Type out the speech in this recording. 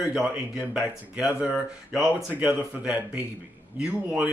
Y'all ain't getting back together. Y'all were together for that baby. You wanted